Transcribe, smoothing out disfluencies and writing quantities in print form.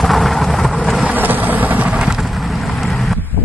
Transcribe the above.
(no speech)